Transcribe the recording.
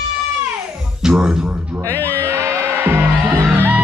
Dre.